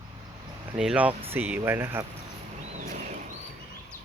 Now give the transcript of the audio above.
อันนี้ลอกสีไว้นะครับ